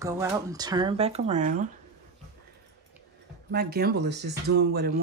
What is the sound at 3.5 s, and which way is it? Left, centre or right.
Speech, right.